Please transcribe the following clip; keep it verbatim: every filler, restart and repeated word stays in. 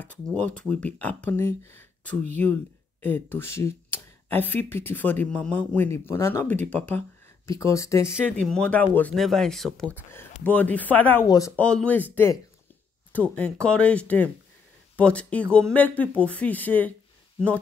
What will be happening to Yul Edochie. I feel pity for the mama when he born, and not be the papa, because they say the mother was never in support, but the father was always there to encourage them. But e go make people feel say.